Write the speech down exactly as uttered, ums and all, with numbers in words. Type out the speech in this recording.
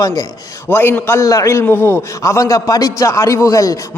வயின் கல்ல இல்முஹு, அவங்க படித்த அறிவுகள்.